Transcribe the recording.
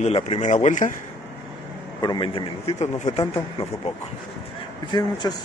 De la primera vuelta fueron 20 minutitos, no fue tanto, no fue poco. Y tienen muchas.